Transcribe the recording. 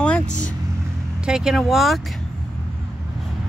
Balance, taking a walk.